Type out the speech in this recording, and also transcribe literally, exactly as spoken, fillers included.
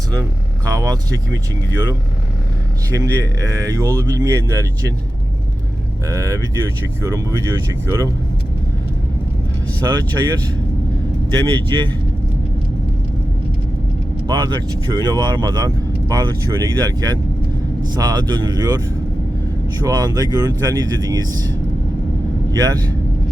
Kahvaltı çekimi için gidiyorum. Şimdi e, yolu bilmeyenler için e, video çekiyorum. Bu videoyu çekiyorum. Sarıçayır Demirci Bardakçı köyüne varmadan Bardakçı köyüne giderken sağa dönülüyor. Şu anda görüntülerini izlediğiniz yer.